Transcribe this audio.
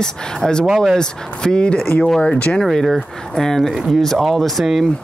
as well as feed your generator and use all the same.